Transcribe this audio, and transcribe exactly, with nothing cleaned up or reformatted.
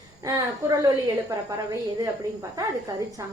குரலொலி எழுப்புற பறவை எது அப்படின்னு பார்த்தா அது கரிச்சான்.